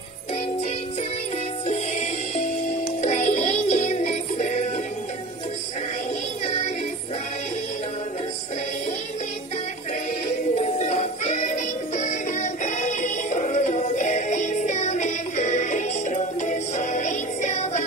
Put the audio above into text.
Winter time is here, playing in the snow, riding on a sleigh, playing with our friends, having fun all day, building snowmen high, shooting snowballs.